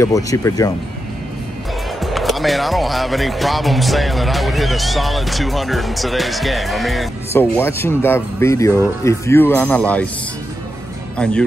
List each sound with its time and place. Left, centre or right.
0.0 s speech: centre
2.0 s speech: centre
11.1 s speech: centre